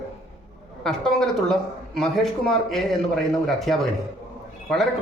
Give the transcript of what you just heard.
അഷ്ടമംഗലത്തുള്ള Mahesh Kumar A എന്ന് പറയുന്ന ഒരു അധ്യാപകനെ വളരെ